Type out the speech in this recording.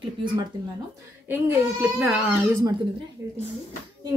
Clip use ಮಾಡ್ತೀನಿ ನಾನು. ಹೆಂಗೆ ಈ ಕ್ಲಿಪ್ನ ಯೂಸ್ ಮಾಡ್ತೀನಿ ಅಂದರೆ ಹೇಳ್ತೀನಿ ನೋಡಿ. ಹಿಂಗೆ.